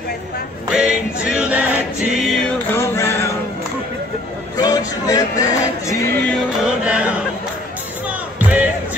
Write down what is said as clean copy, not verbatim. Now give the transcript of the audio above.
Wait until that deal come round. Don't you let that deal go down. Wait.